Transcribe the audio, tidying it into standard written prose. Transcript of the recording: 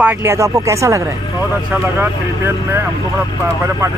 Part लिया तो आपको कैसा लग रहा है? बहुत अच्छा लगा। 3PL में हमको मतलब पहले।